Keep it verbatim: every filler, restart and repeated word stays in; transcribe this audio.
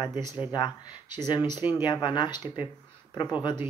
Dezlega și zămislind ea va naște pe propovăduitor.